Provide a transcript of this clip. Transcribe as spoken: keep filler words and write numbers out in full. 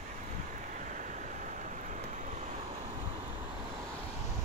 (no speech)